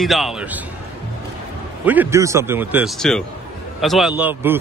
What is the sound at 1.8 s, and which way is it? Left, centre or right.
A man's voice, centre.